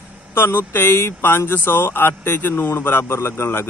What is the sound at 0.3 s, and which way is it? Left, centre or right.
A man's voice, left.